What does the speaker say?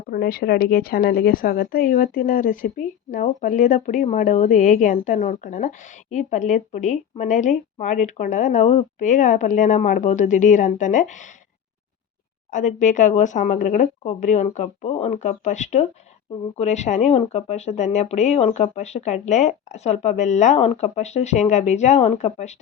ಪೂರ್ಣೇಶ್ವರ ಅಡುಗೆ ಚಾನಲ್ಗೆ ಸ್ವಾಗತ. ಇವತ್ತಿನ ರೆಸಿಪಿ ನಾವು ಪಲ್ಯದ ಪುಡಿ ಮಾಡುವುದು ಹೇಗೆ ಅಂತ ನೋಡ್ಕೊಳ್ಳೋಣ. ಈ ಪಲ್ಯದ ಪುಡಿ ಮನೇಲಿ ಮಾಡಿಟ್ಕೊಂಡಾಗ ನಾವು ಬೇಗ ಪಲ್ಯನ ಮಾಡ್ಬೋದು ದಿಢೀರ್ ಅಂತಲೇ. ಅದಕ್ಕೆ ಬೇಕಾಗುವ ಸಾಮಗ್ರಿಗಳು: ಕೊಬ್ಬರಿ 1 ಕಪ್ಪು, 1 ಕಪ್ಪಷ್ಟು ಕುರೇಶಾನಿ, 1 ಕಪ್ಪಷ್ಟು ಧನಿಯಾ ಪುಡಿ, 1 ಕಪ್ಪಷ್ಟು ಕಡಲೆ, ಸ್ವಲ್ಪ ಬೆಲ್ಲ, 1 ಕಪ್ಪಷ್ಟು ಶೇಂಗಾ ಬೀಜ, 1 ಕಪ್ಪಷ್ಟು.